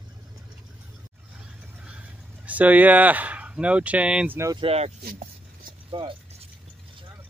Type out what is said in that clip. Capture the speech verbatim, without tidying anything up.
So yeah, no chains, no traction. But